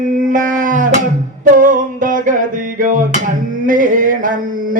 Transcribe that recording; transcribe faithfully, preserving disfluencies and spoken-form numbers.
தத்தோம் தகதிகோ. நன்னே நன்னே.